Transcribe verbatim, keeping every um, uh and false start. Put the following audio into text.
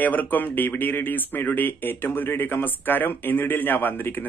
ഏവർക്കും D V D release മീഡിയയുടെ ഏറ്റവും പുതിയ നമസ്കാരം. എന്നിടയിൽ ഞാൻ വന്നിരിക്കുന്നത്.